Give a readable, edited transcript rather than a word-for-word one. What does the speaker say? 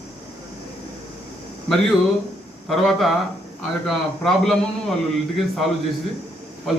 మరియు తర్వాత ఆ యొక్క ప్రాబ్లమును వాళ్ళు లిటిగేషన్ సాల్వ్ చేసి వాళ్ళు.